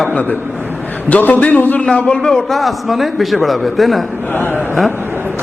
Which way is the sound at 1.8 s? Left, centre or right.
Left.